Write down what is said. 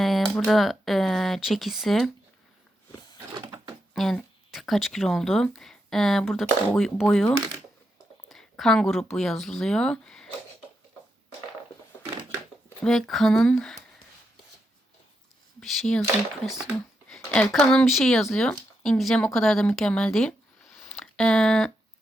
Burada çekisi, yani kaç kilo oldu. Burada boyu, kan grubu yazılıyor. Ve kanın bir şey yazıyor. Presso. Evet, kanın bir şey yazılıyor. İngilizcem o kadar da mükemmel değil.